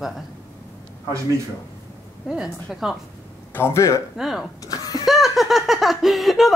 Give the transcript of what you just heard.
Better. How's your knee feel? Yeah, like I can't. Can't feel it? No. Not